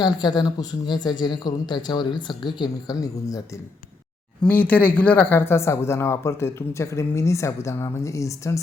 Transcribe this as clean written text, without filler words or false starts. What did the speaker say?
हलक्या हातानं पुसून घ्यायचा आहे, जेणेकरून त्याच्यावरील सगळे केमिकल निघून जातील. मी इथे रेग्युलर आकारचा साबुदाणा वापरतोय. तुमच्याकडे मिनी साबुदाणा म्हणजे इन्स्टंट.